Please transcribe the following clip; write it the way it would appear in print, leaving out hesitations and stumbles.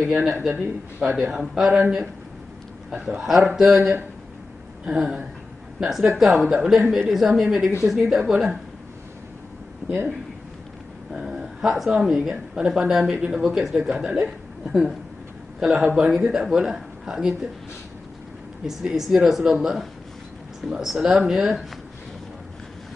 Khianat tadi pada hamparannya atau hartanya. Nak sedekah pun tak boleh, ambil duit suami, ambil duit kita sendiri tak apalah. Ya. Hak suami kan, pandai-pandai ambil duit dalam poket sedekah tak boleh. Kalau haban kita tak apalah, hak kita. Isteri-isteri Rasulullah SAW dia.